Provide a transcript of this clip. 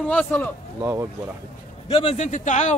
وصلت. الله أكبر يا حاج. ده بنزينة التعاون.